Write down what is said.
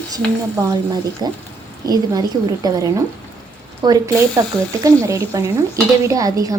சின்ன பால் மாதிரிக்கு இது மாதிரிக்கு உருட்டை வரணும். ஒரு கிளே பக்குவத்துக்கு நம்ம ரெடி பண்ணணும். இதை விட அதிகமாக.